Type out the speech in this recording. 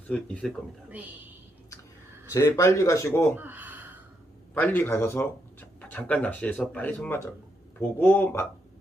수 있을 겁니다. 네. 제일 빨리 가시고 빨리 가셔서 잠깐 낚시해서 빨리 손맛 보고.